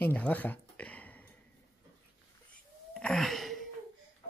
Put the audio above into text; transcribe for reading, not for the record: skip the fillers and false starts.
Venga, baja.